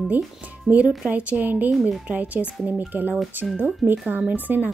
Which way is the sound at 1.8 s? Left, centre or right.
Centre.